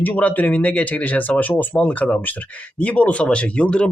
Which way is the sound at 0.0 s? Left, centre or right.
Left.